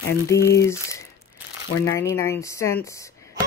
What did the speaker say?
And these were 99 cents.